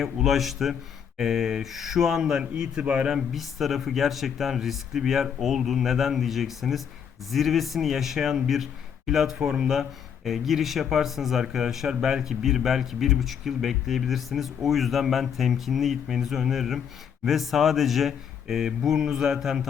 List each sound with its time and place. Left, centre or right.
0.0 s speech: centre; by 3.1 s right
3.1 s speech: centre